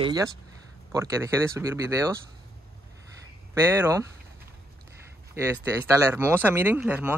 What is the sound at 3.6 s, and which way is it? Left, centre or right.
Speech, centre.